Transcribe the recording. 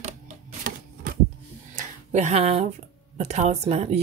We have the talisman.